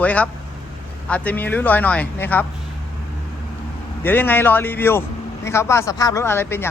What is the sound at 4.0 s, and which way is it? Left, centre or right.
Speech, centre.